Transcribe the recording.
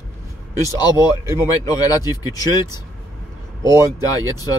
Ist aber im Moment noch relativ gechillt. Und ja, jetzt